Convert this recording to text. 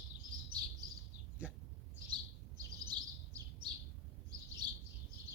Gel.